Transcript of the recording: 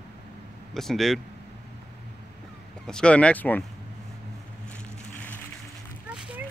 Listen, dude. Let's go to the next one.